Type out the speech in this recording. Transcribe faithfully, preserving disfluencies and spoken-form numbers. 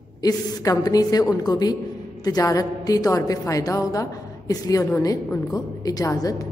इस कंपनी से उनको भी तिजारती तौर पे फ़ायदा होगा, इसलिए उन्होंने उनको इजाज़त।